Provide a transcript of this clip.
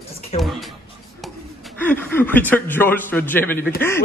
Just kill you. We took George to a gym and he became...